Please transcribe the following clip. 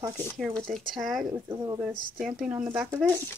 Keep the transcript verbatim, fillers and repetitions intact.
Pocket here with a tag with a little bit of stamping on the back of it.